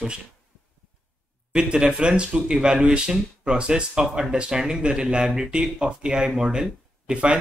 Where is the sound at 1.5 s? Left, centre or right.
Centre.